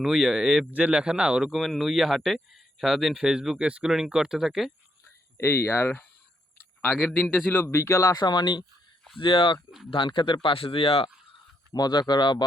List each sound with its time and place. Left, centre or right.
0.0 s speech: centre
0.7 s speech: centre
1.5 s speech: centre
5.0 s a sound: left
7.0 s speech: left
8.2 s speech: left
9.1 s speech: left
11.7 s speech: left